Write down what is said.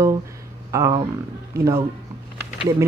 You know, let me